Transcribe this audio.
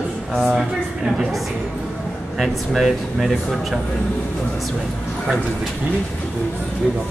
And yes, Heinz made a good job in this way. Heinz is the key to the win of.